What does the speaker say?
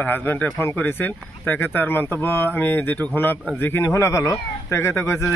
হাজবেণ্ডে ফোন কৰিছিল, তেখেতৰ মন্তব্য আমি যিখিনি শুনা পালোঁ, তেখেতে কৈছে যে।